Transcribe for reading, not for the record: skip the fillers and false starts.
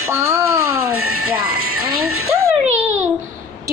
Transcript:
On draw and coloring.